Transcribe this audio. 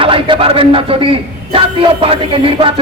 চালাইতে পারবেন না যদি জাতীয় পার্টিকে নির্বাচন।